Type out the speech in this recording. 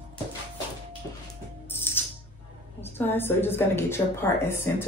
So you're just gonna get your part and center.